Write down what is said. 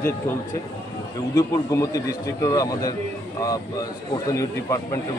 যে চলছে, উদয়পুর গোমতী ডিস্ট্রিক্টেরও আমাদের sports and youth ডিপার্টমেন্টের।